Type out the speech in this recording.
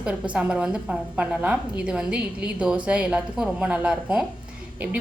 பருப்பு சாம்பார் வந்து பண்ணலாம். இது வந்து இட்லி, தோசை எல்லாத்துக்கும் ரொம்ப நல்லாயிருக்கும். எப்படி